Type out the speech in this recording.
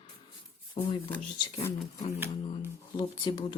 Ой, божечки, ану, ану, ану, ану. Хлопці будуть.